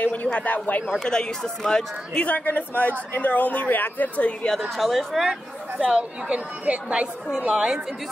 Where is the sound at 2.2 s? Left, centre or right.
Left.